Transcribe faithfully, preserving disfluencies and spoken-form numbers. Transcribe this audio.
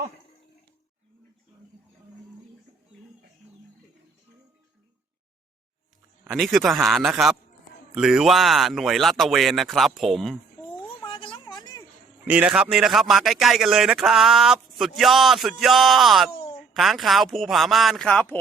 อันนี้คือทหารนะครับ หรือว่าหน่วยลาดตระเวนนะครับผม โอ้มากันแล้วหมอนี่ นี่นะครับนี่นะครับมาใกล้ๆกันเลยนะครับ สุดยอดสุดยอด ค้างคาวภูผาม่านครับผม